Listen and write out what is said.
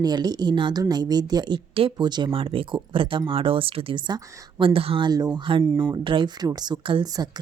ಮನೆಯಲ್ಲಿ ಏನಾದರೂ ನೈವೇದ್ಯ ಇಟ್ಟೇ ಪೂಜೆ ಮಾಡಬೇಕು. ವ್ರತ ಮಾಡೋವಷ್ಟು ದಿವಸ ಒಂದು ಹಾಲು, ಹಣ್ಣು, ಡ್ರೈ ಫ್ರೂಟ್ಸು, ಕಲ್ಸಕ್ಕರೆ.